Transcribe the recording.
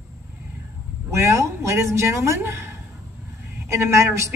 Well, ladies and gentlemen, in a matter of speaking,